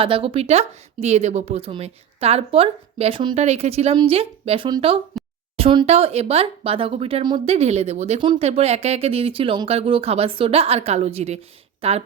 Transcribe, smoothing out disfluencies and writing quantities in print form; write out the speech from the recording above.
বাঁধাকপিটা দিয়ে দেবো প্রথমে। তারপর বেসনটা রেখেছিলাম যে বেসনটাও এবার বাঁধাকপিটার মধ্যে ঢেলে দেবো। দেখুন, তারপর একে একে দিয়ে দিচ্ছি লঙ্কার গুঁড়ো, খাবার সোডা আর কালো জিরে। তারপর।